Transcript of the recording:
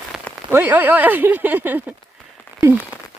โอ้ยโอ้ยโอ้ย.